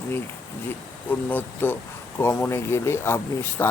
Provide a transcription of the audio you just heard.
যে অন্যত্র গমনে গেলে আপনি।